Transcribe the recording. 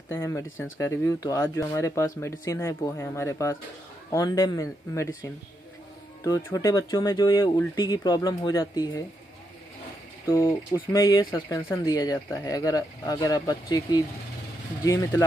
हैं मेडिसिन का रिव्यू। तो आज जो हमारे पास मेडिसिन है वो है हमारे पास ऑनडेम मेडिसिन। तो छोटे बच्चों में जो ये उल्टी की प्रॉब्लम हो जाती है तो उसमें ये सस्पेंशन दिया जाता है। अगर आप बच्चे की जी मितला।